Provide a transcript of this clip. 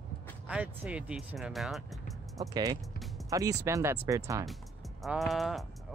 I'd say a decent amount. Okay. How do you spend that spare time?